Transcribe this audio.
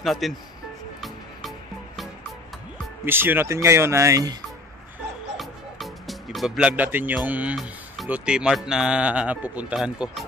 Natin. Mission natin ngayon ay iba-vlog natin yung Lotte Mart na pupuntahan ko.